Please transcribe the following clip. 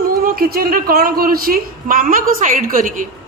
ମୁଁ ମୋ କିଚେନରେ କ'ଣ କରୁଛି ମାମାକୁ ସାଇଡ୍ କରିକି।